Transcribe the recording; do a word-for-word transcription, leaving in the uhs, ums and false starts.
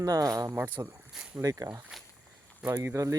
ಮಾಡಿಸೋದು. ಲೈಕ್ ಇವಾಗ ಇದರಲ್ಲಿ.